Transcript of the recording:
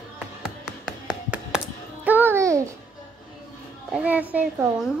Todos. Puede hacer como.